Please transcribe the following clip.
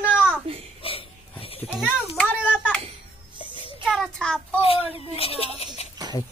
ना मारेगा त चरछा फोड़ देगा।